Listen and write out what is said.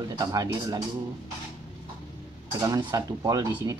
Tetap hadir, lalu tegangan 1 volt di sini.